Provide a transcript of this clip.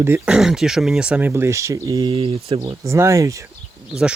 Люди, ті, що мені самі ближчі, і це от, знають, за що.